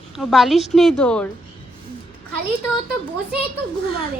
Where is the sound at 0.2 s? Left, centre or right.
Centre.